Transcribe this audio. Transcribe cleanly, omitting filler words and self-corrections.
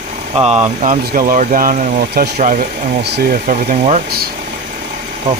I'm just gonna lower it down and we'll test drive it and we'll see if everything works.